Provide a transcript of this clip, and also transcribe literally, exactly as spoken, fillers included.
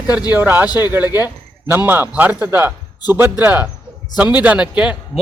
ಅಂಬೇಡ್ಕರ್ಜಿಯವರ ಆಶಯಗಳಿಗೆ, ನಮ್ಮ ಭಾರತದ ಸುಭದ್ರ ಸಂವಿಧಾನಕ್ಕೆ.